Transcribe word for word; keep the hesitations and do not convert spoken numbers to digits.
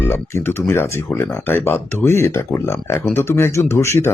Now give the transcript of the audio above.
কিন্তু তুমি রাজি হলে না, তাই বাধ্য হয়ে এটা করলাম। এখন তো তুমি একজন ধর্ষিতা।